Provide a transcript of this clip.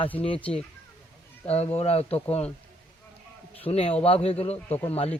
নিয়েছে। তা ওরা তখন শুনে অবাক হয়ে গেল। তখন মালিক।